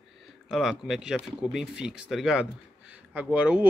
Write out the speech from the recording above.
Olha lá como é que já ficou bem fixo, tá ligado? Agora o